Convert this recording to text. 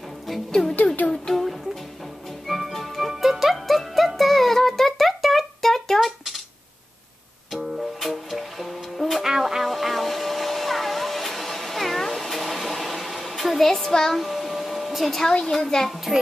Do do do do. Ooh, ow, ow, ow. Oh, this, well, to tell you the truth.